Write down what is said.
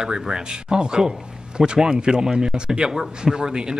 Library branch. Oh, cool. Which one, if you don't mind me asking? Yeah, we're the